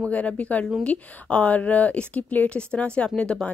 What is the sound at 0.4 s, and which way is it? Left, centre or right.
Speech, left.